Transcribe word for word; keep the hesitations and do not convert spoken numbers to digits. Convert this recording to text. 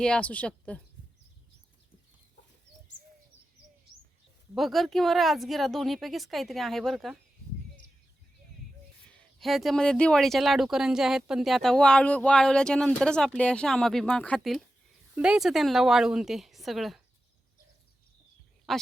हे असू शकतं. भगर किंवा राजगिरा दोन्हीपैकीच काहीतरी आहे बरं का. ह्याच्यामध्ये दिवाळीच्या लाडू करंजे आहेत, पण ते आता वाळू वाळवल्याच्या नंतरच आपले श्यामा बिमा खातील. द्यायचं त्यांना वाळवून ते सगळं.